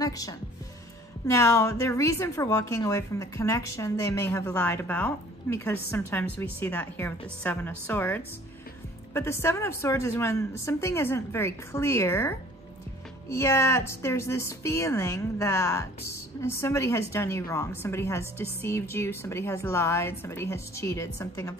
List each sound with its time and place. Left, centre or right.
0.0 s speech: centre